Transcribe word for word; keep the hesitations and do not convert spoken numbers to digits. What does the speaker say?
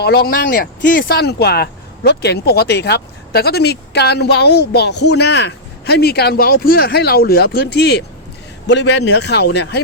รองนั่งเนี่ยที่สั้นกว่ารถเก๋งปกติครับ แต่ก็จะมีการเว้าเบาะคู่หน้า ให้มีการเว้าเพื่อให้เราเหลือพื้นที่ บริเวณเหนือเข่าเนี่ยให้